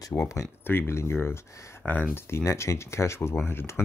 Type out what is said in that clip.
to 1.3 million euros, and the net change in cash was 120.